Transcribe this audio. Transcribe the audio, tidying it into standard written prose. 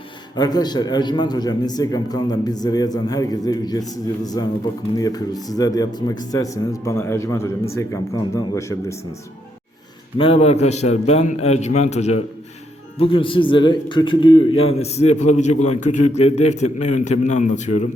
Arkadaşlar, Ercüment Hocam Instagram kanalından bizlere yazan herkese ücretsiz yıldızname bakımını yapıyoruz. Sizler de yaptırmak isterseniz bana Ercüment Hocam Instagram kanalından ulaşabilirsiniz. Merhaba arkadaşlar, ben Ercüment Hoca. Bugün sizlere kötülüğü, yani size yapılabilecek olan kötülükleri deft etme yöntemini anlatıyorum.